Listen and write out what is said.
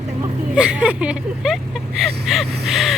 แต่เมื่อคืนเนี่ย